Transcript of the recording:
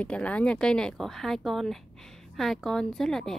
Cái lá nhà cây này có hai con này, hai con rất là đẹp.